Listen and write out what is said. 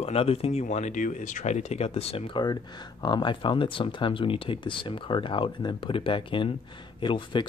Another thing you want to do is try to take out the SIM card. I found that sometimes when you take the SIM card out and then put it back in, it'll fix